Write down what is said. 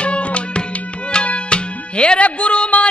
हेरे गुरु।